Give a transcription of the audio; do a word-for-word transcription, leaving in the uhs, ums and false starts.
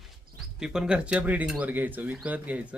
ती पण घरच्या ब्रिडिंगवर घ्यायचं, विकत घ्यायचं.